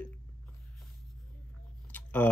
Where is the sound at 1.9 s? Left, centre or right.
Centre.